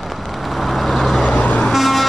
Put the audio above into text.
(no speech)